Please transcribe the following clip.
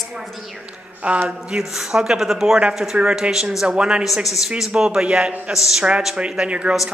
Score of the year. You hook up at the board after 3 rotations. A 196 is feasible, but yet a stretch, but then your girls come.